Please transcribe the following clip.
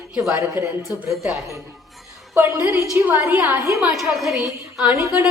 हे वारकऱ्यांचं व्रत आहे. पंढरीची वारी आहे माझ्या घरी आणि.